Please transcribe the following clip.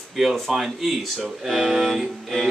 Be able to find E. So A, A.